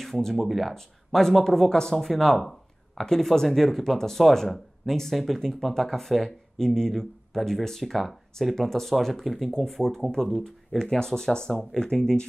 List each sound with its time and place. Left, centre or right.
0.0 s speech: centre
0.7 s speech: centre